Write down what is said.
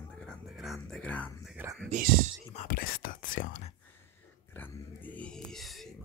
Grande, grande, grande, grandissima prestazione. Grandissima.